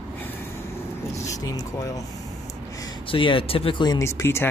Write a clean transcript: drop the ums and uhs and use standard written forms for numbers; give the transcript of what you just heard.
There's a steam coil. So yeah, typically in these PTAC